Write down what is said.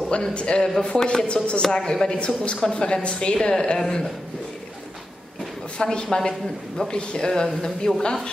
Und bevor ich jetzt sozusagen über die Zukunftskonferenz rede, fange ich mal mit wirklich einem biografischen